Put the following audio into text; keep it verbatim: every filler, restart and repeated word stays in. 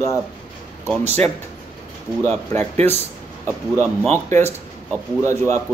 Concept, पूरा practice और पूरा मॉक टेस्ट और पूरा जो आपको।